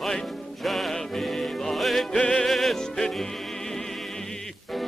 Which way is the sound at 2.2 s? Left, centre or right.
Centre.